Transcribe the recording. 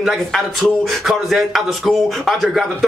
Like his attitude, called his ass out of school. Andre got the